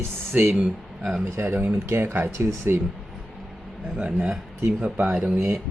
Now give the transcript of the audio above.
ซิมไม่ใช่ตรงนี้มันแก้ไขชื่อซิม ก่อนนะจิ้มเข้าไปตรงนี้